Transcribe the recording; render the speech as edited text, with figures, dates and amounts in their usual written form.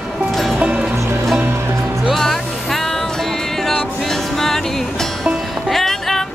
So I counted up his money, and I'm